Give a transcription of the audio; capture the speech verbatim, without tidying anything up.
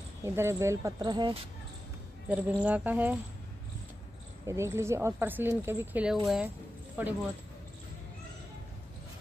इधर बेलपत्र है, इधर बिंगा का है, ये देख लीजिए। और परसलिन के भी खिले हुए हैं थोड़े बहुत।